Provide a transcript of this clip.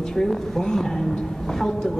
Through and helped a